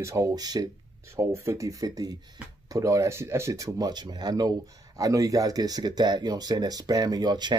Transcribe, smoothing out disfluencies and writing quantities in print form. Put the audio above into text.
This whole shit, this whole 50-50, put all that shit too much, man. I know you guys get sick of that, you know what I'm saying, that spamming your channel.